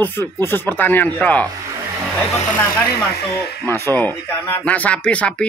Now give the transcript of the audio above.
Khusus pertanian tok. Tapi peternakan ini masuk. Masuk. Perikanan. Nah, sapi-sapi.